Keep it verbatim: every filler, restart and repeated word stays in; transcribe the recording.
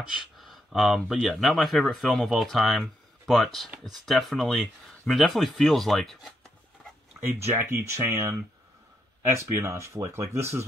Um, but yeah, not my favorite film of all time, but it's definitely, I mean, it definitely feels like a Jackie Chan espionage flick. Like, this is